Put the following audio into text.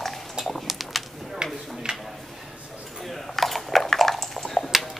Yeah.